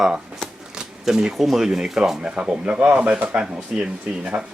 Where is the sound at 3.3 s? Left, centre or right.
Right.